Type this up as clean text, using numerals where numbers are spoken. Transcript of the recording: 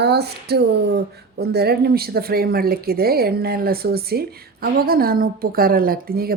Last 1-2 ನಿಮಿಷದ fry ಮಾಡಲಿಕ್ಕಿದೆ. ಎಣ್ಣೆ ಎಲ್ಲ ಸೋಸಿ ಆವಾಗ ನಾನು ಉಪ್ಪು ಖಾರ ಎಲ್ಲ ಹಾಕ್ತೀನಿ. ಈಗ.